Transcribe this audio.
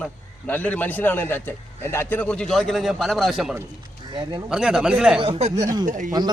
നല്ലൊരു മനുഷ്യനാണ് എന്റെ അച്ഛൻ. എന്റെ അച്ഛനെ കുറിച്ച് ചോദിക്കലെന്ന് ഞാൻ പല പ്രാവശ്യം പറഞ്ഞു. പറഞ്ഞേട്ടാ, മനസ്സിലായോ?